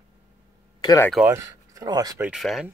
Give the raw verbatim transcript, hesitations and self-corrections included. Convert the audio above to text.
G'day guys, is that a high-speed fan?